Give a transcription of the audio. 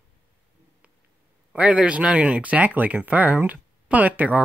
Where there's nothing exactly confirmed, but there are